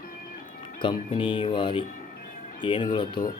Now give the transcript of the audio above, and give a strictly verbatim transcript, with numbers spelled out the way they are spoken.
Company వారి ఏనుగులతో.